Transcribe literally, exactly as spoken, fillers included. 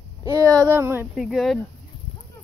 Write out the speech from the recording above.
Yeah, that might be good.